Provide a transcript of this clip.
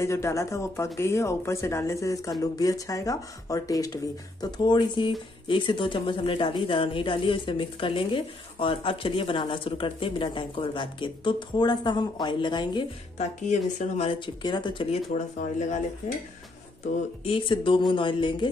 जो डाला था वो पक गई है और ऊपर से डालने से इसका लुक भी अच्छा आएगा और टेस्ट भी। तो थोड़ी सी 1 से 2 चम्मच हमने डाली, ज़्यादा नहीं डाली, और इसे मिक्स कर लेंगे। और अब चलिए बनाना शुरू करते हैं बिना टाइम को बर्बाद किए। तो थोड़ा सा हम ऑयल लगाएंगे ताकि ये मिश्रण हमारा चिपके ना। तो चलिए थोड़ा सा ऑयल लगा लेते हैं। तो 1 से 2 बूंद ऑयल लेंगे।